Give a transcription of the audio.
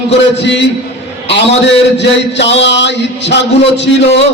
করেছি। আমাদের যেই চাওয়া ইচ্ছাগুলো ছিল।